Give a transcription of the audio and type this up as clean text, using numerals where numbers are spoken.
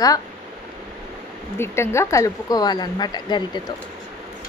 దిట్టంగా కలుపుకోవాలన్నమాట గరిటెతో.